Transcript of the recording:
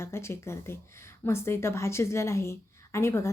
का चेक करते. मस्त इथं भात शिजलेला आहे आणि बघा.